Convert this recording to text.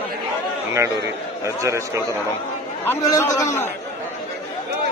12.5. ಅಜ್ಜರ್ ಎಷ್ಟು ಕೇಳ್ತಾರೆ ನೋಡೋಣ.